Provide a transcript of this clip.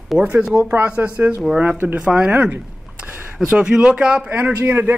or physical processes, we're going to have to define energy. And so if you look up energy in a